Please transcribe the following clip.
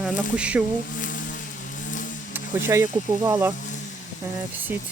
На кущову. Хоча я купувала всі.